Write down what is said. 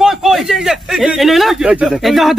কই কই? এই না, এই দেখো।